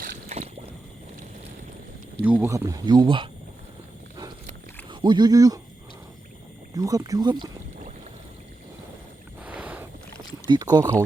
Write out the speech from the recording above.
อยู่บ่ครับเนี่ย อยู่บ่ โอ้ย อยู่ อยู่ อยู่ อยู่ครับ อยู่ครับ ติดกอเขา